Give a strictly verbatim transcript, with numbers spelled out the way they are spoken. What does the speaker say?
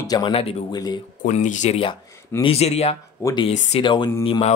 Jamana de bɛ wele ko Nizeriya. Nizeriya, o de ye CEDEAO nima.